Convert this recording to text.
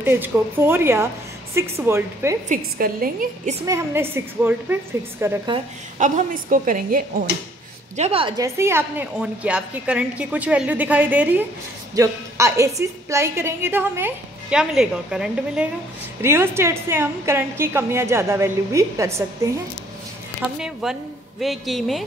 Voltage को 4 या 6 volt पे फिक्स कर लेंगे। इसमें हमने 6 वोल्ट पे फिक्स कर रखा है। अब हम इसको करेंगे ऑन। जब जैसे ही आपने ऑन किया, आपकी करंट की कुछ वैल्यू दिखाई दे रही है। जो एसी सप्लाई करेंगे तो हमें क्या मिलेगा, करंट मिलेगा। रियोस्टेट से हम करंट की कम या ज़्यादा वैल्यू भी कर सकते हैं। हमने वन वे की में।